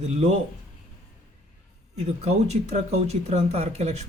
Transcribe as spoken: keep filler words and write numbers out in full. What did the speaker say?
ಇದು ಲೋ, ಇದು ಕೌ ಚಿತ್ರ ಕೌ ಚಿತ್ರ ಅಂತ ಆರ್ ಕೆ ಲಕ್ಷ್ಮಣ್.